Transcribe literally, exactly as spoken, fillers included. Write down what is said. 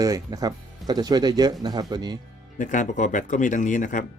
เลยนะครับ ก็จะช่วยได้เยอะนะครับตัวนี้ในการประกอบแบตก็มีดังนี้นะครับ